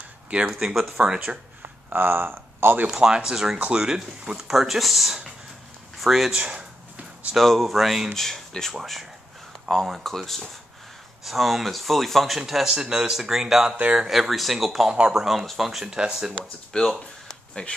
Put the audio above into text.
Get everything but the furniture. All the appliances are included with the purchase. Fridge, stove, range, dishwasher, all inclusive. This home is fully function tested. Notice the green dot there. Every single Palm Harbor home is function tested once it's built. Make sure.